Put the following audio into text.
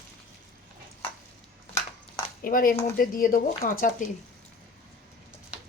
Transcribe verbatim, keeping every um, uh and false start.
এবার এর মধ্যে দিয়ে দেবো কাঁচা তেল।